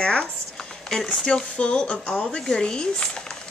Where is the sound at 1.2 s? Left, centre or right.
Left.